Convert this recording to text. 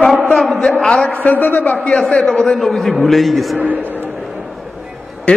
ভাবতাম যে আর এক সেজদাতে বাকি আছে, এটা বোধহয় নবীজি ভুলেই গেছে।